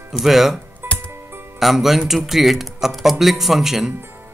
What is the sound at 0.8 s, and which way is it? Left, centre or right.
Music, right.